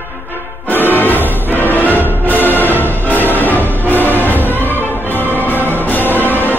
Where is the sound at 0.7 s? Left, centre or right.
Left.